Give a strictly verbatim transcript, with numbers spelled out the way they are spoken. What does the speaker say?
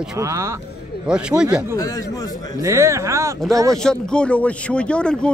شوية شوية. مليحة. لا واش نقولوا، واش شوية ولا نقولوا؟